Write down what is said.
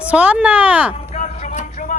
সর না।